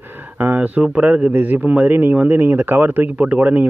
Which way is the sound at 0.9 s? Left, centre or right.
Right.